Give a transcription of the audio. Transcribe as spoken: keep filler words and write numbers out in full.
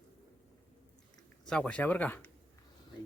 सावकाश आहे बरं का.